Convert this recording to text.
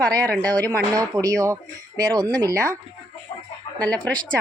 പറയാറുണ്ട്, ഒരു മണ്ണോ പൊടിയോ വേറെ ഒന്നുമില്ല, നല്ല ഫ്രഷ്.